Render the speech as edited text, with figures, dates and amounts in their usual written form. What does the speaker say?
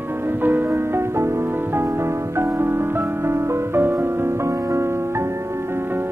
(no speech)